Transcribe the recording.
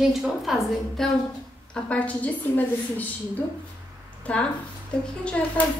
Gente, vamos fazer então a parte de cima desse vestido, tá? Então, o que a gente vai fazer?